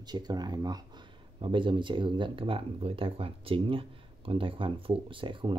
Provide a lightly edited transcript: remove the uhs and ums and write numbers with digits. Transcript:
Check lại mau. Và bây giờ mình sẽ hướng dẫn các bạn với tài khoản chính nhé. Còn tài khoản phụ sẽ không.